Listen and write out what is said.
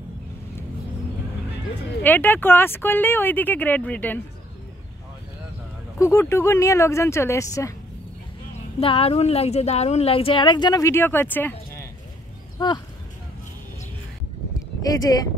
এটা ক্রস করলেই ওইদিকে গ্রেট ব্রিটেন। কুকুর টুকুর নিয়ে লোকজন চলে এসছে। দারুণ লাগছে, দারুণ লাগছে। আরেকজন ভিডিও করছে। ও এই যে।